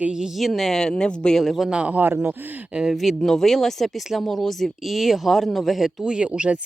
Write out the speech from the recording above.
Її не вбили. Вона гарно відновилася після морозів і гарно вегетує, уже.